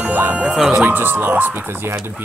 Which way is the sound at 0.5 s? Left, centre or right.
Centre.